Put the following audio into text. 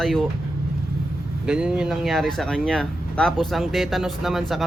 Tayo. Ganyan yung nangyari sa kanya. Tapos ang tetanus naman sa